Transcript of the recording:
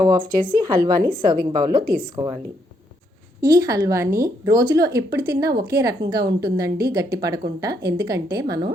Of చేసి హల్వాని serving బౌల్లో తీసుకోవాలి. ఈ హల్వాని రోజులో ఎప్పుడు తిన్నా ఒకే రకంగా ఉంటుందండి, గట్టి పడకుండా. ఎందుకంటే మనం